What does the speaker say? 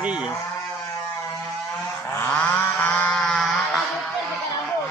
Iya.